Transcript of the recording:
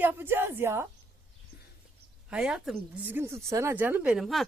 Yapacağız ya. Hayatım düzgün tutsana canım benim ha.